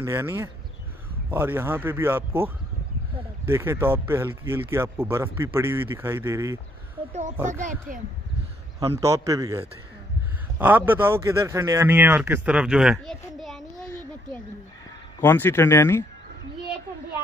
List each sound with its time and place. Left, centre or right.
0.0 s speech: centre
7.1 s speech: right
7.3 s speech: centre
9.0 s speech: centre
15.1 s speech: centre